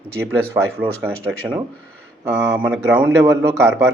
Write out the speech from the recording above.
G+5 floors construction. మన ground లెవెల్లో car parking.